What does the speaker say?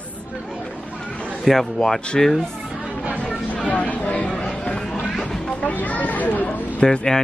They have watches. There's